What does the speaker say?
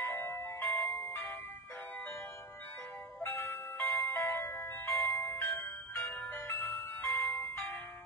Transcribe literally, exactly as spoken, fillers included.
(no speech)